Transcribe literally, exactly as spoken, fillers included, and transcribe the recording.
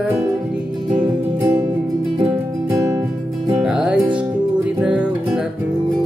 Do dia, da escuridão da noite.